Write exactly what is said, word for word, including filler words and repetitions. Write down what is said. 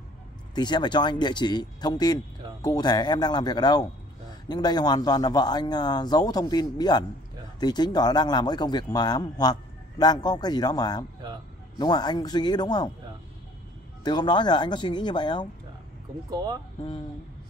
Thì sẽ phải cho anh địa chỉ, thông tin Dạ. cụ thể em đang làm việc ở đâu. Dạ. Nhưng đây hoàn toàn là vợ anh giấu thông tin bí ẩn, Dạ. thì chính tỏ là đang làm một cái công việc mờ ám hoặc đang có cái gì đó mờ ám. Dạ. Đúng không ạ? Anh suy nghĩ đúng không? Dạ. Từ hôm đó giờ anh có suy nghĩ như vậy không? Dạ. Cũng có. Ừ.